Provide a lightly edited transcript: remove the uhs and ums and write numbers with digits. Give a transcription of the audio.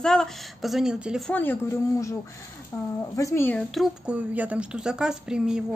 Позвонил телефон, я говорю мужу: возьми трубку, я там жду заказ, прими его.